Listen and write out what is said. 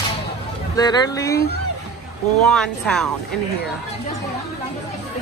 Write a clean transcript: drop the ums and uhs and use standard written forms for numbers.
Literally one town in here.